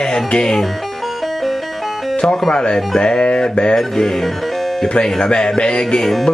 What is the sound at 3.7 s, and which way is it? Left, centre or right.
Speech, centre.